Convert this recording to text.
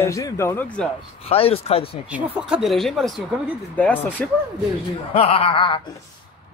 Режим давно гузашт. Хайр, рӯз қайдаш мекунем. Шумо фақат режим барои съёмка мекунед, да я совсем режим.